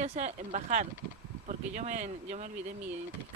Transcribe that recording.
O sea, en bajar, porque yo me olvidé mi identificación.